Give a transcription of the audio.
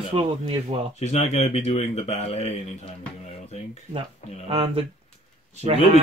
Swiveled knee as well. She's not going to be doing the ballet anytime soon, I don't think. No. You know. The she will be.